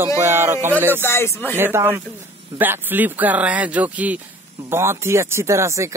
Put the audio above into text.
और Kamlesh Netam back flip कर रहे हैं, जो कि बहुत ही अच्छी तरह से।